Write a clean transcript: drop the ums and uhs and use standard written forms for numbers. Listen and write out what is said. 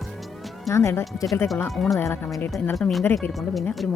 ഞാൻ നേരത്തെ ഉച്ചക്കലത്തേക്കുള്ള ഊണ് തയ്യാറാക്കാൻ വേണ്ടിയിട്ട് ഇന്നലത്തെ മീൻകറിയൊക്കെ ഇരിപ്പുണ്ട്. പിന്നെ ഒരു